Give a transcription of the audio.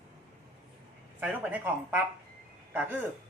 ใส่ลงไปในของปั๊บก็คือ